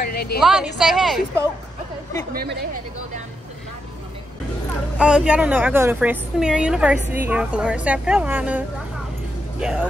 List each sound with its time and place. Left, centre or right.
0.0 s a sound: left
0.4 s speech: centre
2.3 s a woman's voice: right
4.9 s speech: centre